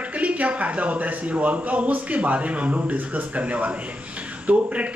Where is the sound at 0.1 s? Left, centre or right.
Right.